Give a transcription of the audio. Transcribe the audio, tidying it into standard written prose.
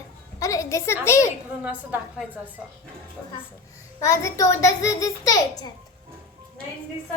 अरे, दिसत नाही. असं इकडून असं दाखवायचं असं. माझं तोंडाचं दिसतंय याच्यात. नाही दिसत.